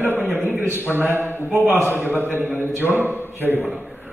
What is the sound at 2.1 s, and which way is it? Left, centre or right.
Speech, right.